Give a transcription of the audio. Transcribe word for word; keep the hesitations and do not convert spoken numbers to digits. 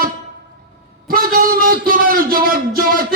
প্রজন্ম, তোমার যুবক যুবতী।